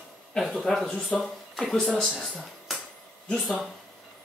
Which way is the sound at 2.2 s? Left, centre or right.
Centre.